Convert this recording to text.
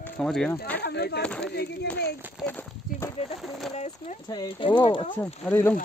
समझ गए ना। और हम लोग बहुत खुश हैं क्योंकि हमें 1 GB data free मिला है इसमें। ओ अच्छा, अरे लो।